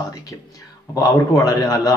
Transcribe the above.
സാധിക്കും. അപ്പോൾ അവർക്ക് വളരെ നല്ലതാണ്.